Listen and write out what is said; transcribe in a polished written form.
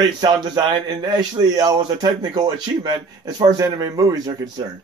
Great sound design, and actually was a technical achievement as far as anime movies are concerned.